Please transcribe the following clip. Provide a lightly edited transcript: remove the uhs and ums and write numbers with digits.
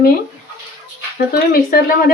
तुम्ही मिक्सरला मध्ये.